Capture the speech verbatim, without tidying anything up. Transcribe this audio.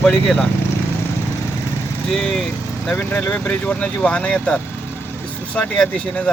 बळी गेला. जी नवीन रेल्वे ब्रिजवरनं जी वाहनं येतात ती सुसाट या दिशेने.